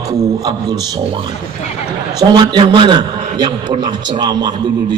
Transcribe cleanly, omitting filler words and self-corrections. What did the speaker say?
Abdul Somad. Somad yang mana? Yang pernah ceramah dulu di